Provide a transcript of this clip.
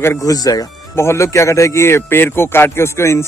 अगर घुस जाएगा। बहुत लोग क्या करते हैं कि पेड़ को काट के उसको।